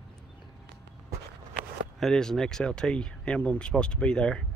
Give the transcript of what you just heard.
That is an XLT emblem supposed to be there.